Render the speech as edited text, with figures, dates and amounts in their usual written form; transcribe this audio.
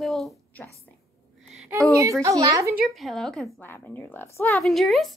Little dress thing. And here's a lavender pillow, because Lavender loves lavenders.